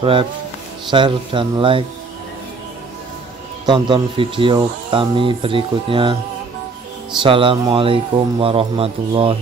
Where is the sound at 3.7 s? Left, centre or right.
Right.